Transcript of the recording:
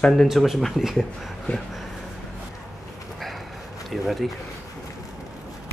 Spending too much money. Are you ready?